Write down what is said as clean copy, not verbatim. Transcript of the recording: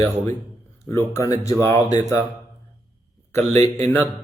ہووے۔ لوکاں نے جواب دیتا کلے ایہناں۔